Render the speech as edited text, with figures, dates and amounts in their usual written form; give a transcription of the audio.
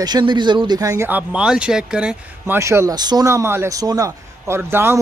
Session में भी ज़रूर दिखाएंगे। आप माल चेक करें, माशाल्लाह सोना माल है, सोना। और दाम।